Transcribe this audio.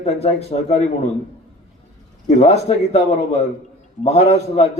त्यांचा एक सहकारी म्हणून की राष्ट्रगीताबरोबर महाराष्ट्र राज्य.